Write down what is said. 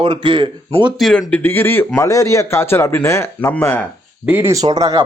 அவருக்கு 102 degree malaria காய்ச்சல் அப்படின்னு நம்ம டிடி சொல்கிறாங்க.